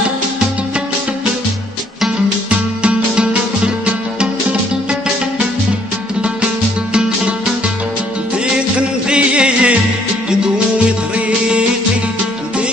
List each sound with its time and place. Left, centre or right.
2.5 s music: right
6.9 s music: right
8.7 s music: right